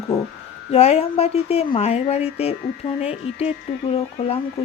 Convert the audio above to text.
জয়রামবাটিতে মায়ের বাড়িতে উঠোনে ইটের টুকরো খোলাম।